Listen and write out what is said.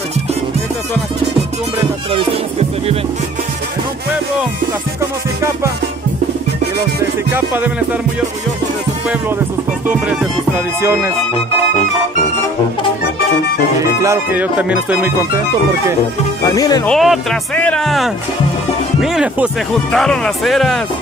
Estas son las costumbres, las tradiciones que se viven en un pueblo así como Tzicapa. Y los de Tzicapa deben estar muy orgullosos de su pueblo, de sus costumbres, de sus tradiciones. Y claro que yo también estoy muy contento porque, ¡ay, miren! ¡Otra cera! ¡Miren, pues se juntaron las ceras!